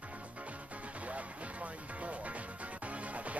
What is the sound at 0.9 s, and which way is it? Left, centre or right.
Music, right.